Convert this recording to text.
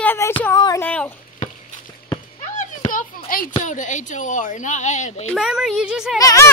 Have HOR now. How I just go from HO to HOR and I add H? Remember, you just had